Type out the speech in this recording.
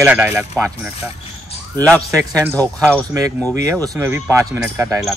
पहला dialogue 5 minute का। Love sex and धोखा, उसमें एक मूवी है, उसमें भी 5 मिनट का डायलॉग।